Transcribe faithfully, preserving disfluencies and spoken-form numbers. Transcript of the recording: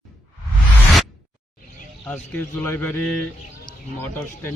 আজকে Jolaibari motor stand.